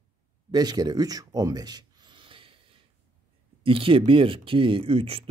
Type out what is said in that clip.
5 kere 3 15. 2, 1, 2, 3,